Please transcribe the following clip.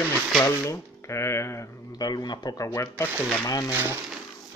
Mezclarlo, que es darle unas pocas vueltas con la mano.